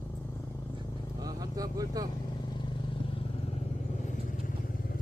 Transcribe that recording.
아, 한타 벌타.